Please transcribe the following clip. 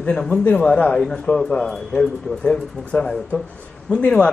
ಇದನ್ನು ಮುಂದಿನ ವಾರ ಇನ್ನೊಂದು ಶ್ಲೋಕ ಹೇಳ್ಬಿಟ್ಟು ಇವತ್ತು ಹೇಳ್ಬಿಟ್ಟು ಮುಗಿಸೋಣ. ಇವತ್ತು ಮುಂದಿನ ವಾರ.